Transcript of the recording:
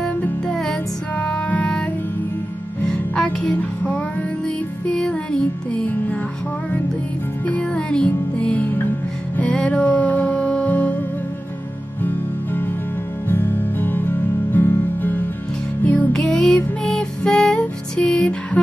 But that's alright. I can hardly feel anything. I hardly feel anything at all. You gave me 1,500.